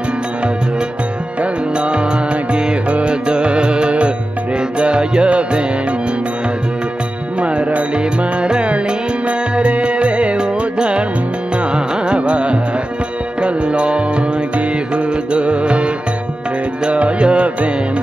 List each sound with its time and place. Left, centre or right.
1.4 s music: right
7.3 s music: right
11.7 s carnatic music: right
13.4 s music: right
15.3 s music: right